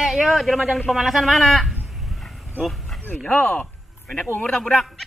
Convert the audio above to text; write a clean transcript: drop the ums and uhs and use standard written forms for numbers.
Yo, jelema jang pemanasan mana? Tuh. Yo, pendek umur tak budak.